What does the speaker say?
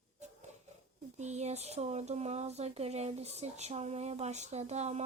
Diye sordu. Mağaza görevlisi çalmaya başladı ama.